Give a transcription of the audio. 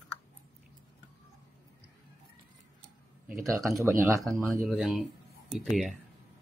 Nah, kita akan coba nyalakan mana jalur yang itu ya.